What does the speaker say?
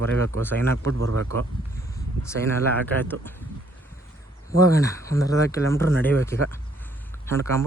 ಬರೀಬೇಕು, ಸೈನ್ ಹಾಕ್ಬಿಟ್ಟು ಬರಬೇಕು. ಸೈನೆಲ್ಲ ಹಾಕಾಯ್ತು, ಹೋಗೋಣ. ಒಂದು ಅರ್ಧ ಕಿಲೋಮೀಟ್ರ್ ನಡಿಬೇಕೀಗ, ನಡ್ಕೊಂಬ.